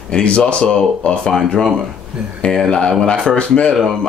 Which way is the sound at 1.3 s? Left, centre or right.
Centre.